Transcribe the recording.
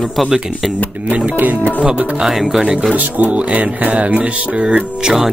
Republic. And in the Dominican Republic, I am going to go to school and have Mr. John.